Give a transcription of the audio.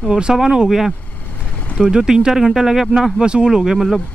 और 9:15 हो गया है, तो जो 3-4 घंटे लगे अपना वसूल हो गए। मतलब।